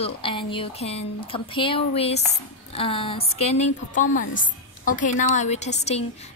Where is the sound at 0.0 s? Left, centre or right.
Centre.